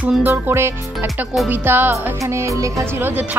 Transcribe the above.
সুন্দর করে একটা কবিতা এখানে লেখা ছিল যে।